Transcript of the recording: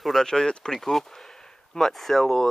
Thought I'd show you, it's pretty cool. I might sell or